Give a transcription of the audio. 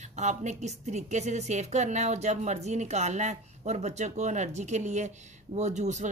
आपने किस तरीके से सेव करना है और जब मर्जी निकालना है और बच्चों को एनर्जी के लिए वो जूस।